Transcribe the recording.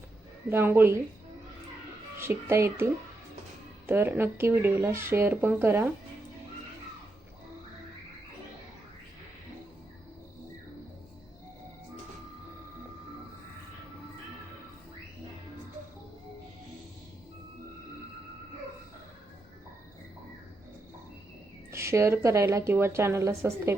रांगोळी शिकता येतील. तर नक्की व्हिडिओला शेअर पण करा. शेअर करायला किंवा चॅनलला सबस्क्राईब.